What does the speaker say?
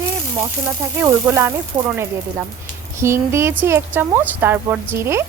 মশলা থাকে ওইগুলো আমি ফোড়নে দিয়ে দিলাম। হিং দিয়েছি 1 চামচ, তারপর জিরে।